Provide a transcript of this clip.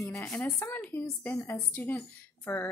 And as someone who's been a student for